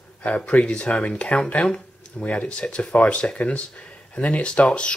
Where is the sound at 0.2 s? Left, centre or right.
Left.